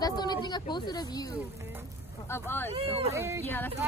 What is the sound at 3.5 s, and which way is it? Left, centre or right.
Speech, centre.